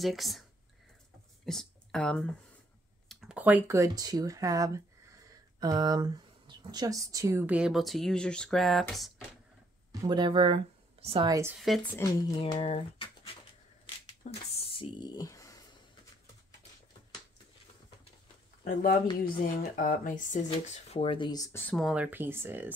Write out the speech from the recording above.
Sizzix is quite good to have, just to be able to use your scraps, whatever size fits in here. Let's see. I love using my Sizzix for these smaller pieces.